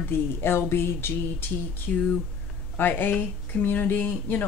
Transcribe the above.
The LBGTQIA community, you know,